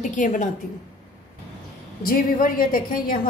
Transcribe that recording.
टिक्कियाँ बनाती हूँ। जी व्यूअर, ये देखें, ये।